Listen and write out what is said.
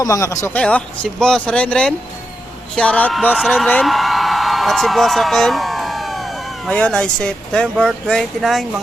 Mga kasuke, oh. Si Boss Renren. Shout out Boss Renren. At si Boss Raquel. Ngayon ay September 29, mga